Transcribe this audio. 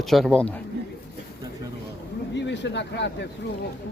Червоне. Lubiły się na kratę.